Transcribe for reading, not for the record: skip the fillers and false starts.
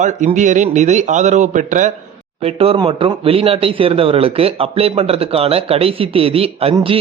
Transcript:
இந்தியரின் நிதி ஆதரவு பெற்ற பெற்றோர் மற்றும் வெளிநாட்டை சேர்ந்தவர்களுக்கு அப்ளை பண்ணுறதுக்கான கடைசி தேதி 5.